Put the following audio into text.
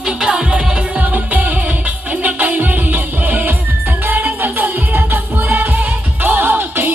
പ്രാണനുള്ള മുത്തേ, എന്നെ കൈവെടിയല്ലേ, സങ്കടങ്ങൾ ചൊല്ലിട തമ്പുരാനേ. ഓ.